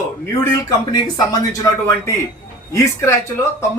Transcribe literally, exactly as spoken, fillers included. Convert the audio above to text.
న్యూడీల్ కంపెనీకి సంబంధించినటువంటి ఈ స్క్రాచ్ లో.